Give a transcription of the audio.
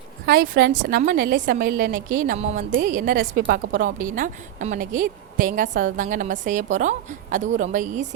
Hi friends, நம்ம நெல்லை சமையலில் இன்றைக்கி நம்ம வந்து என்ன ரெசிபி பார்க்க போகிறோம் அப்படின்னா, நம்ம இன்றைக்கி தேங்காய் சாதம் தாங்க நம்ம செய்ய போகிறோம். அதுவும் ரொம்ப ஈஸி.